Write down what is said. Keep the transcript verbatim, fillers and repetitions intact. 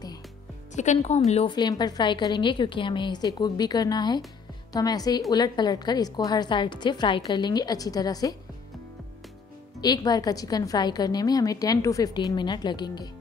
Chicken को हम low flame पर फ्राई करेंगे क्योंकि हमें इसे कुक भी करना है। तो हम ऐसे ही उलट पलट कर इसको हर साइड से फ्राई कर लेंगे अच्छी तरह से। एक बार का चिकन फ्राई करने में हमें ten to fifteen minute लगेंगे।